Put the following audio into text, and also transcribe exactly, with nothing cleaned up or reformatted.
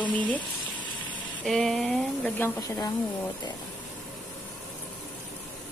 Minutes. And lagyan ko siya ng water.